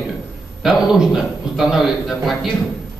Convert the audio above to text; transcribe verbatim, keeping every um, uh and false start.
Там нужно устанавливать норматив.